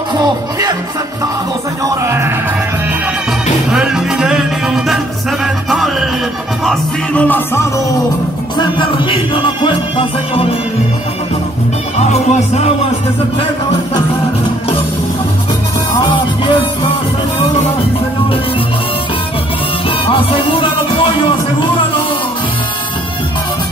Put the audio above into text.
Bien sentado, señores. El milenio del cemental ha sido lazado. Se termina la cuenta, señores. Aguas, aguas, que se pega Baltasar. Aquí está, señoras y señores. Asegúralo, pollo, asegúralo.